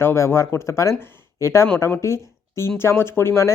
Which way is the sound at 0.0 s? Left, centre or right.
Left.